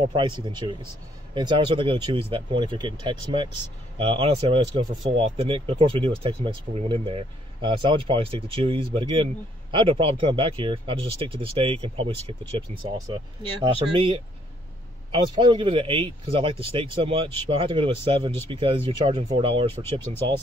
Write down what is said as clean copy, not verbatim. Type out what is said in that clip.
More pricey than Chuy's. And so I would rather go to Chuy's at that point if you're getting Tex-Mex. Honestly, I'd rather just go for full authentic. But of course, we knew it was Tex-Mex before we went in there. So I would just probably stick to Chuy's. But again, I have no problem coming back here. I just stick to the steak and probably skip the chips and salsa. Yeah, for me, I was probably going to give it an 8 because I like the steak so much. But I have to go to a 7 just because you're charging $4 for chips and salsa.